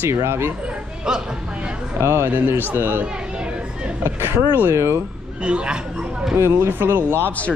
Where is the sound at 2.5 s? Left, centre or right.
Right.